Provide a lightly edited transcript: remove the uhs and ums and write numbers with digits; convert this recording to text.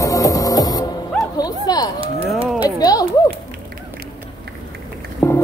Kosa. Yo. Let's go. Woo.